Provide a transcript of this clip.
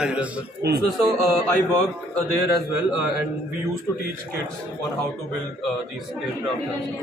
So I worked there as well, and we used to teach kids on how to build these aircraft.